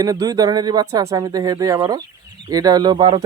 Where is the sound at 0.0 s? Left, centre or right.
Centre.